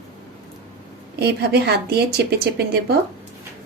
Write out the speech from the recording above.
এইভাবে হাত দিয়ে চেপে চেপে দেব।